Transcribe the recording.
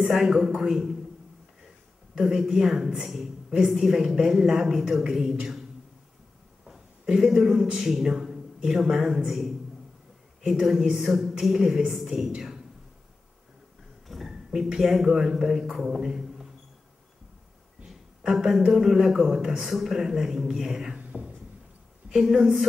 Salgo qui, dove dianzi vestiva il bell'abito grigio. Rivedo l'uncino, i romanzi ed ogni sottile vestigio. Mi piego al balcone, abbandono la gota sopra la ringhiera e non so.